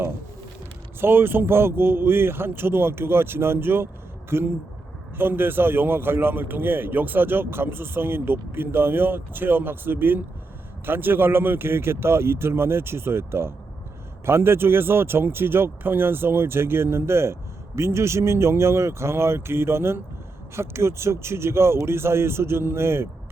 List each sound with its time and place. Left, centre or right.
0.9 s a man's voice: right